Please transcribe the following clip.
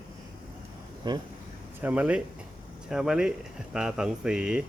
ฮะ ชามะลิ ชามะลิ ตาสองสี